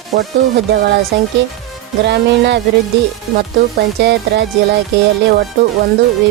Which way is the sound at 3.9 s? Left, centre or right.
Right.